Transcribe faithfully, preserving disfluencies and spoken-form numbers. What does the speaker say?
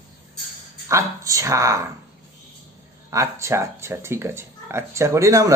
আচ্ছা আচ্ছা আচ্ছা, ঠিক আছে, আচ্ছা করি না আমরা।